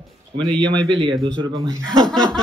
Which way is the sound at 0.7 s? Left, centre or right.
Centre.